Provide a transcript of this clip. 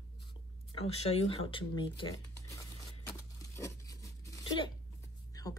I'll show you how to make it today. Hope.